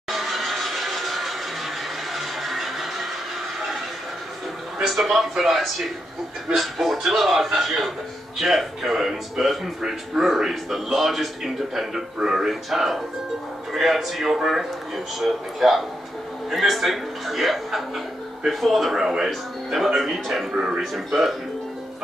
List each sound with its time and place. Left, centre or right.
0.1 s a sound: centre
4.8 s speech: centre
20.5 s speech: centre
20.8 s speech: centre